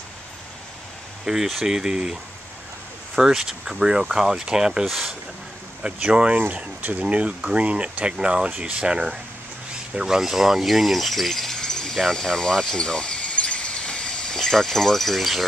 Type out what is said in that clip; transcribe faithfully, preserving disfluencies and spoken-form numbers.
Here you see the first Cabrillo College campus adjoined to the new Green Technology Center that runs along Union Street, downtown Watsonville. Construction workers are